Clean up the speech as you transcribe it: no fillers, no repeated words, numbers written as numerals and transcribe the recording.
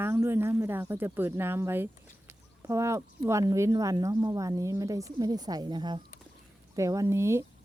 างด้วยนะแม่ดาก็จะเปิดน้ำไว้ เพราะว่าวันเว้นวันเนาะเมื่อวานนี้ไม่ได้ใส่นะคะ แต่วันนี้